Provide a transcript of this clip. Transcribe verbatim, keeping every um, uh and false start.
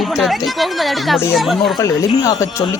சூத்திரத்தை நம்முடைய முன்னோர்கள் எளிமையாகச் சொல்லி.